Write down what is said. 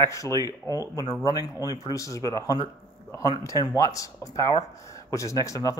Actually, when they're running, only produces about 100, 110 watts of power, which is next to nothing.